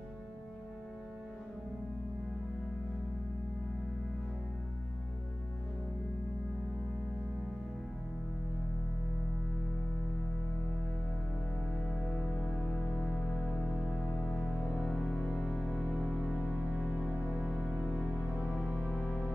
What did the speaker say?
(no speech)